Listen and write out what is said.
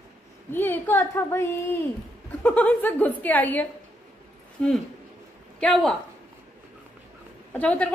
ये क्या था भाई, कौन सा घुस के आई है? क्या हुआ? अच्छा वो तेरे को।